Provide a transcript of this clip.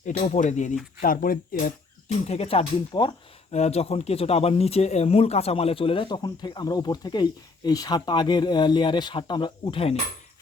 এটা ওপরে দিয়ে দিই। তারপরে 3 থেকে 4 দিন পর যখন কেঁচোটা আবার নিচে মূল কাঁচামালে চলে যায়, তখন থেকে আমরা উপর থেকে এই সারটা, আগের লেয়ারের সারটা আমরা উঠাই নিই।